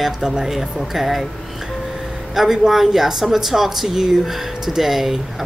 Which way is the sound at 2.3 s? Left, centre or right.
Centre.